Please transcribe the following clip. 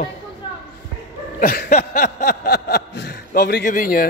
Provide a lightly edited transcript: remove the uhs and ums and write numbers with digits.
Obrigadinha.